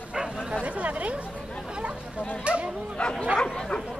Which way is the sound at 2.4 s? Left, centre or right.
Right.